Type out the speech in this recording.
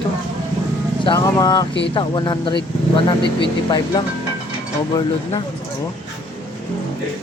Saan ka makakita? 100, 125 lang. Overload na. Oh.